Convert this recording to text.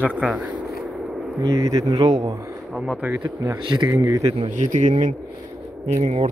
Жаққа неге кететін жол ғой, Алматыға кетеді, мына жақ Жетігенге кететін. Жетіген мен ненің.